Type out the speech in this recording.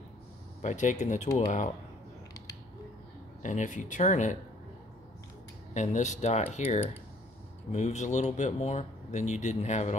By taking the tool out, and if you turn it and this dot here moves a little bit more, then you didn't have it.